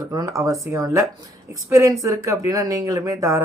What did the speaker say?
இருக்கணும்னு அவசியம் இல்லை. எக்ஸ்பீரியன்ஸ் இருக்குது அப்படின்னா நீங்களுமே.